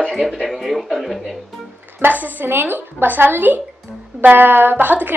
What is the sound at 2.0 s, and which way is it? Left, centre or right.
Speech, right.